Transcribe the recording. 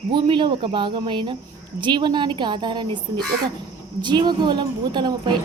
భూమిలో ఒక భాగమైన జీవనానికి ఆధారాన్ని ఇస్తుంది. ఒక జీవగోళం భూతలముపై